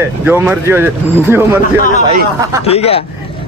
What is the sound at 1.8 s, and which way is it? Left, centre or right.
Speech, left.